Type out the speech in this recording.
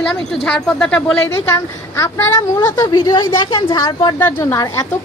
একটু ঝাড় পর্দাটা বলেই দিই, কারণ আপনারা মূলত ভিডিওই দেখেন ঝাড় পর্দার জন্য। আর এত